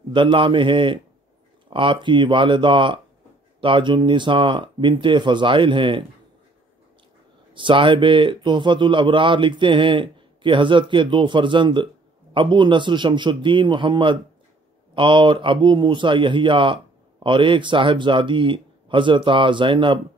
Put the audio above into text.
दल्ला में है। आपकी वालिदा ताजुन्निसा बिनते फ़ज़ाइल हैं। साहिब तोहफ़तुल अबरार लिखते हैं कि हज़रत के दो फ़र्जंद अबू नस्र शमशुद्दीन मोहम्मद और अबू मूसा यहिया और एक साहिबज़ादी हज़रत ज़ैनब।